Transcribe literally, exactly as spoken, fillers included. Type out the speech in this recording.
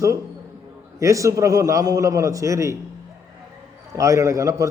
యేసు ప్రభు నామములో మనం చేరి ఆయనను గణపరచు.